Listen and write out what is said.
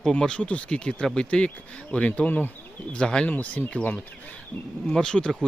По маршруту скільки треба йти, як орієнтовно в загальному 7 кілометрів. Маршрут рахує.